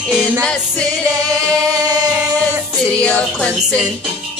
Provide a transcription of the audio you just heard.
In that city, city of Clemson.